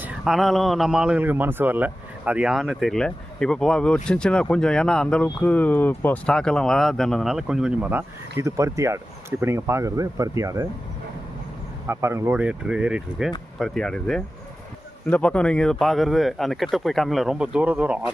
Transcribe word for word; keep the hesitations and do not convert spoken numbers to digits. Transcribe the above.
ஆனாலும் நம்ம ஆளுங்களுக்கு மனசு வரல, அது யாருன்னு தெரியல. இப்போ ஒரு சின்ன சின்ன கொஞ்சம், ஏன்னா அந்தளவுக்கு இப்போ ஸ்டாக்கெல்லாம் வராதுன்றதுனால கொஞ்சம் கொஞ்சமாக தான். இது பருத்தி ஆடு. இப்போ நீங்கள் பார்க்குறது பருத்தி ஆடு. பாருங்கள், லோடு ஏற்று ஏறிட்டுருக்கு பருத்தி ஆடு இது. இந்த பக்கம் நீங்கள் இதை பார்க்குறது அந்த கிட்ட போய் காமிக்கல, ரொம்ப தூரம் தூரம்.